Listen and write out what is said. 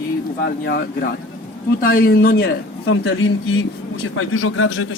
I uwalnia grad. Tutaj no nie, są te linki, musi wpaść dużo grad, żeby to